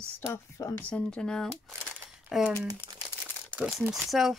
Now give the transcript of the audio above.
Stuff that I'm sending out. Got some self.